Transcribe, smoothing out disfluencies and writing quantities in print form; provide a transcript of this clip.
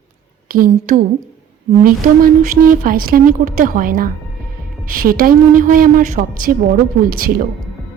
কিন্তু মৃত মানুষ নিয়ে ফাইজলামি করতে হয় না, সেটাই মনে হয় আমার সবচেয়ে বড় ভুল ছিল।